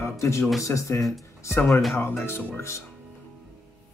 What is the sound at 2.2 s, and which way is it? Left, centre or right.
Speech, left.